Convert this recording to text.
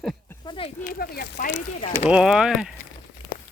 เพิ่นได้ที่เพิ่นก็อยากไปที่ล่ะ โอ้ย